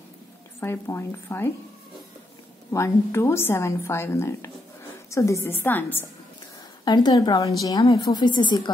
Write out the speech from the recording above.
5.51275 എന്ന് കിട്ടും. So this is the answer. അടുത്തൊരു പ്രോബ്ലം ചെയ്യാം. F of x is equal